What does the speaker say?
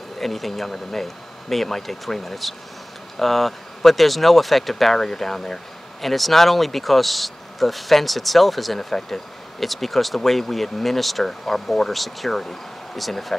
Anything younger than me. Me, it might take 3 minutes. But there's no effective barrier down there. And it's not only because the fence itself is ineffective, it's because the way we administer our border security is ineffective.